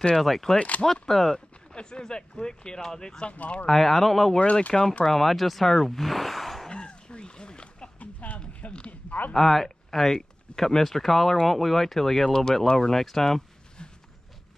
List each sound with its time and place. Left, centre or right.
0.1 s speech: centre
0.6 s speech: left
1.0 s speech: centre
1.7 s speech: centre
3.3 s speech: left
3.6 s speech: centre
4.4 s speech: left
5.0 s speech: centre
6.7 s a sound: left
8.0 s a sound: left
8.4 s a sound: left
9.3 s speech: centre